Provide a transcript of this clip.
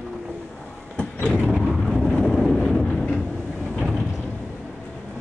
(no speech)